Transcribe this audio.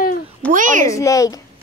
Where? On his leg.